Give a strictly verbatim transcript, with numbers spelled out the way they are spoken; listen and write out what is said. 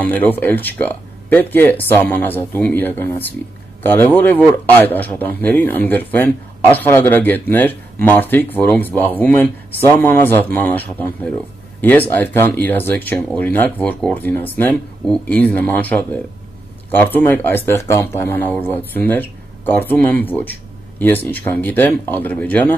Էլ չկա։ Պետք է սահմանազատում իրականացվի։ Կարևոր է, որ այդ աշխատանքներին ընդգրկվեն աշխարհագրագետներ, մարդիկ, որոնք զբաղվում են սահմանազատման աշխատանքներով։ Ես այդքան իրազեկ չեմ, օրինակ, որ կոորդինացնեմ ու ինձ նման շատերը։ Կարծում եք, այստեղ կան պայմանավորվածություններ։ Կարծում եմ՝ ոչ։ Ես ինչքան գիտեմ, Ադրբեջանը։